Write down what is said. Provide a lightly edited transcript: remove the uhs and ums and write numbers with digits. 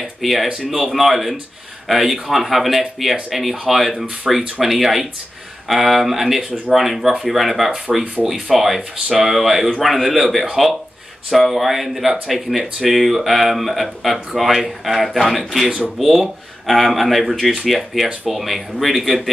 FPS. In Northern Ireland, you can't have an FPS any higher than 328, and this was running roughly around about 345. So it was running a little bit hot. So I ended up taking it to a guy down at Gears of War, and they reduced the FPS for me. A really good deal.